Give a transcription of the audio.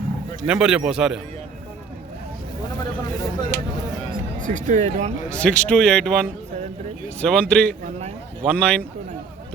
Number చెప్పు ఒకసారి. 6281. 6281. 73. 73. 19. 19. 29.